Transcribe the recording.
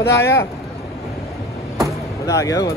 मजा आया, मजा आ गया।